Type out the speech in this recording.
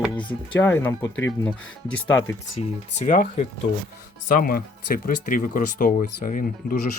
Взуття і нам потрібно дістати ці цвяхи, то саме цей пристрій використовується. Він дуже